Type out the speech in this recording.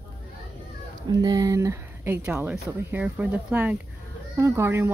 And then $8 over here for the flag. Little garden.